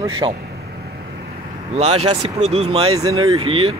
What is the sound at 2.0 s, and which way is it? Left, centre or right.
Speech, right.